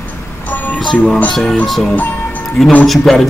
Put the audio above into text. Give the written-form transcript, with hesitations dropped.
You see what I'm saying? So you know what you got to